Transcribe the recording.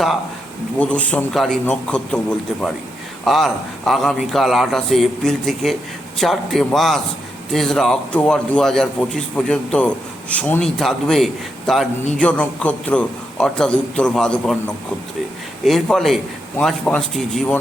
প্রদর্শনকারী নক্ষত্র বলতে পারি। আর আগামীকাল 28শে এপ্রিল থেকে 4টে মাস 3রা অক্টোবর 2025 পর্যন্ত শনি থাকবে তার নিজ নক্ষত্র অর্থাৎ উত্তর ভাদ্রপদ নক্ষত্রে। এর ফলে পাঁচটি জীবন।